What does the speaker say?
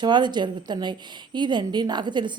ఉత్సవాలు జరుగుతున్నాయి. ఇదండి నాకు తెలిసి.